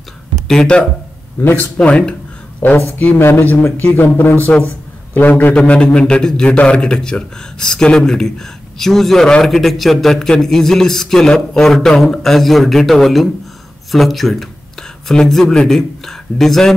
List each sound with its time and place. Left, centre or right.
0.5 s a man's voice: centre
1.4 s a man's voice: left
1.8 s a man's voice: centre
5.6 s a man's voice: centre